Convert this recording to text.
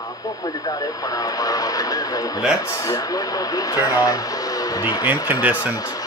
Let's turn on the incandescent.